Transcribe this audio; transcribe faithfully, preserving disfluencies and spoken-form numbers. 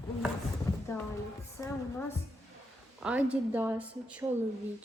У нас далі. Це у нас Adidas чоловічі.